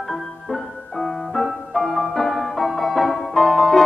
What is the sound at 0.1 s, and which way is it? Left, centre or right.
Music, centre.